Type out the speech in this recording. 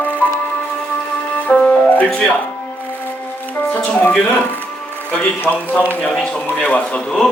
글주야, 사촌 문규는 여기 경성연희 전문에 와서도.